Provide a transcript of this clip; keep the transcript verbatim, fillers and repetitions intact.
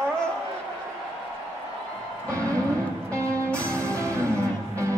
(no speech)